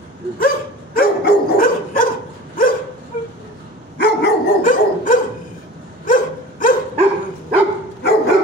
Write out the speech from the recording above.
(no speech)